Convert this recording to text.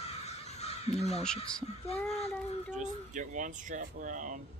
Не может. Just get one strap around.